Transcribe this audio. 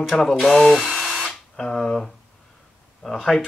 Kind of a low, high